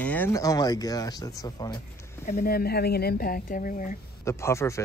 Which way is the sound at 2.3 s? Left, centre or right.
Left.